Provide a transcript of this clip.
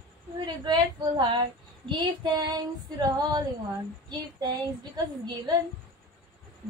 With a grateful heart, give thanks to the Holy One. Give thanks because He's given.